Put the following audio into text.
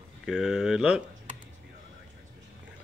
Good luck.